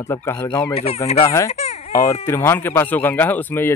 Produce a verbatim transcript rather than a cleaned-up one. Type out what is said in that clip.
मतलब कहलगांव में जो गंगा है और त्रिमुहान के पास जो गंगा है उसमें ये।